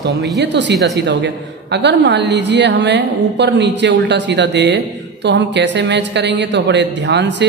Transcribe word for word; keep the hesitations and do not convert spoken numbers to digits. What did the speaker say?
तो हम ये तो सीधा सीधा हो गया। अगर मान लीजिए हमें ऊपर नीचे उल्टा सीधा दे तो हम कैसे मैच करेंगे, तो बड़े ध्यान से।